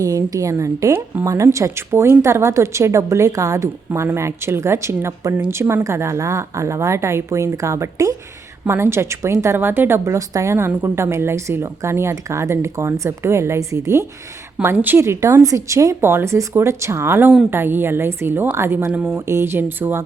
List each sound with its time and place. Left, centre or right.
0.0 s a woman's voice: right
8.6 s speech: right
14.6 s a woman's voice: right
16.0 s a woman's voice: right
18.9 s a woman's voice: right
19.1 s speech: right